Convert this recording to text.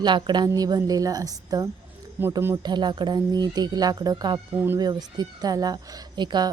लाकडांनी बनलेलं असतं. मोठमोठ्या लाकडांनी ते लाकडं कापून व्यवस्थित त्याला एका.